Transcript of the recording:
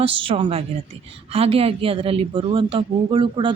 Strong ಆಗಿರುತ್ತೆ. ಹಾಗೆ ಆಗಿ ಅದರಲ್ಲಿ ಬರುವಂಥ ಹೂಗಳು ಕೂಡ.